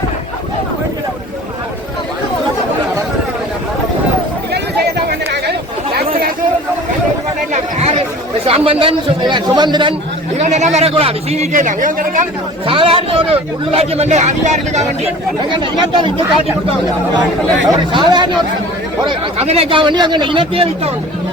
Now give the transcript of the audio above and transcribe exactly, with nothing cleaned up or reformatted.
சம்பந்தன், சுமந்திரன் இவனெல்லாம் வரக்கூடாது. சிவிகே தான். இவங்கெல்லாம் சாதாரண ஒரு உள்ளூராட்சி மன்ற அதிகாரிகளுக்காக வேண்டி எங்க இனத்தை விட்டு காட்டி கொடுத்தவங்க. ஒரு சாதாரண ஒரு- ஒரு கதனைக்காக வேண்டி எங்க இனத்தையே வித்தவங்க.